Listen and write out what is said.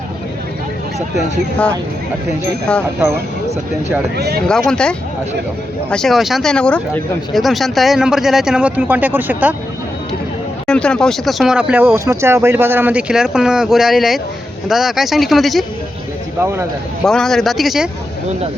87 88 58 87 38. गाव कोणतं आहे? आशेगाव. असे गाव. शांत आहे ना गुरु? एकदम. एकदम शांत आहे. नंबर दिला आहे, त्या नंबर तुम्ही कॉन्टॅक्ट करू शकता. ठीक आहे. मित्रांनो, पाहू शकता समोर आपल्या वसमतच्या बैल बाजारामध्ये खिलार पण गोरे आलेले आहेत. दादा, काय सांगली किंमत त्याची? याची 52,000. 52,000. दाती कशी आहे? 2.